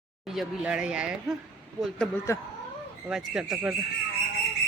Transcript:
બીજો બિલાડો આવ્યો, હા, બોલતો બોલતો, અવાજ કરતો કરતો.